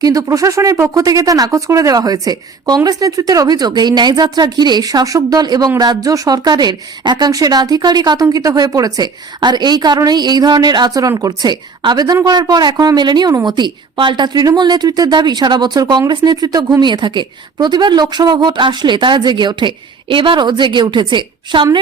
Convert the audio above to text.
কিন্তু প্রশাসনের পক্ষ থেকে তা নাকচ করে দেওয়া হয়েছে। কংগ্রেস নেতৃত্বের অভিযোগ, এই ন্যায়যাত্রা ঘিরে শাসক দল এবং রাজ্য সরকারের একাংশের আধিকারিক আতঙ্কিত হয়ে পড়েছে, আর এই কারণেই এই ধরনের আচরণ করছে। আবেদন করার পর এখনো মেলেনি অনুমতি। পাল্টা তৃণমূল নেতৃত্বের দাবি, সারা বছর কংগ্রেস নেতৃত্ব ঘুমিয়ে থাকে, প্রতিবার লোকসভা ভোট আসলে তারা জেগে ওঠে, এবারও জেগে উঠেছে। সামনে।